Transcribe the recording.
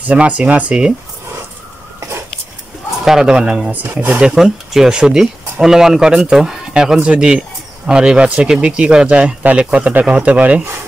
মাসি মাসি কারা দেওয়ার নামে মাসি। এই যে দেখুন প্রিয় সুধী, অনুমান করেন তো এখন যদি আমার এই বাচ্চাকে বিক্রি করা যায় তাহলে কত টাকা হতে পারে?